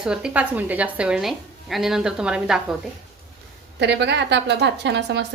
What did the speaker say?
गॅसवरती 5 मिनटं, जास्त वेळ नाही. आणि नंतर तुम्हाला मी दाखवते. तर हे बघा, आता आपला भात छान असा मस्त.